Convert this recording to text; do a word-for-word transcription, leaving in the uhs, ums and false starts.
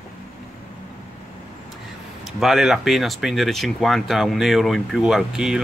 Vale la pena spendere cinquanta, un euro in più al chilo?